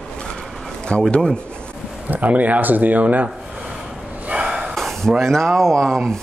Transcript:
How we doing? How many houses do you own now? Right now,